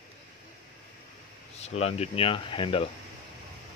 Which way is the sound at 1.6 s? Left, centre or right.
Left.